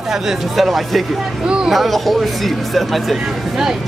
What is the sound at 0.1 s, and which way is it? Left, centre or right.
Speech, centre.